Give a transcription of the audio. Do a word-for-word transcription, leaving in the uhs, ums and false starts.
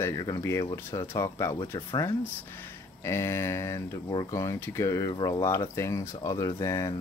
That you're gonna be able to talk about with your friends. And we're going to go over a lot of things other than